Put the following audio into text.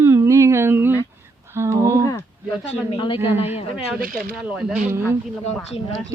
นี่ค่ะนี่เผา หอมค่ะ เดี๋ยวถ้ามัน อะไรกับอะไรอ่ะ ไม่แมวได้เกิดไม่อร่อยแล้วมันหากินลำบากนะ